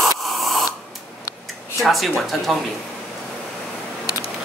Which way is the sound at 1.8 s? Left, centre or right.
Centre.